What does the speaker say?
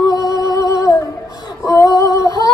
Whoa.